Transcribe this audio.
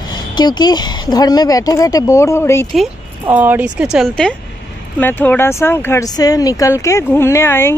क्योंकि घर में बैठे बैठे बोर हो रही थी और इसके चलते मैं थोड़ा सा घर से निकल के घूमने आई।